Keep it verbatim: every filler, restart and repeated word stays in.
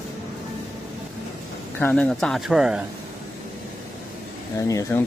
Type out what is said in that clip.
看那个炸串儿，嗯，女生。